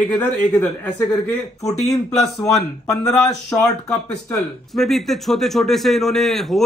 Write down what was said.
एक इधर एक इधर, ऐसे करके 14 + 1 15 शॉट का पिस्टल। इसमें भी इतने छोटे छोटे से इन्होंने होल।